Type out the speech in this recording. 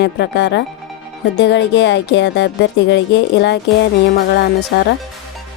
ಪ್ರಕಾರ ಹುದ್ದೆಗಳಿಗೆ ಆಯ್ಕೆಯಾದ ಅಭ್ಯರ್ಥಿಗಳಿಗೆ ಇಲಾಖೆಯ ನಿಯಮಗಳ ಅನುಸಾರ.